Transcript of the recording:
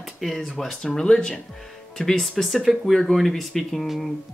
Is Western religion. To be specific, we are going to be speaking